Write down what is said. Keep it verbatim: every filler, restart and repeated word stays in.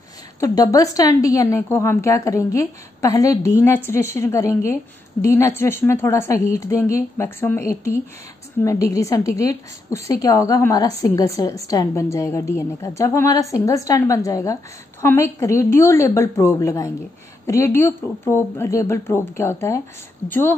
तो double strand D N A को हम क्या करेंगे, पहले डीनेचुरेशन करेंगे। डीनेचुरेशन में थोड़ा सा हीट देंगे, मैक्सिमम अस्सी डिग्री सेंटीग्रेड। उससे क्या होगा, हमारा सिंगल स्ट्रैंड बन जाएगा D N A का। जब हमारा सिंगल स्ट्रैंड बन जाएगा तो हम एक radio label probe लगाएंगे। Radio probe label probe क्या होता है, जो।